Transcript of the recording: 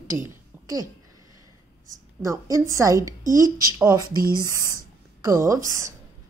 Tail. Okay. Now inside each of these curves,